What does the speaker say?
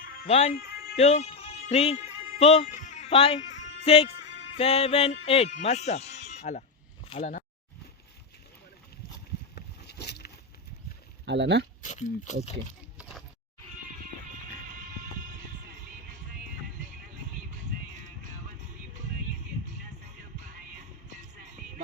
1 2 3 4 5 6 7 8. मस्त. आला आला ना, आला ना? ओके.